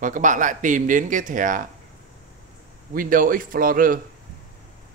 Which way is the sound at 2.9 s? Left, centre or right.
Right.